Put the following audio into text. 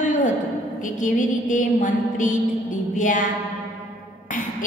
જોયું હતું કે કેવી રીતે મનપ્રીત, દિવ્યા.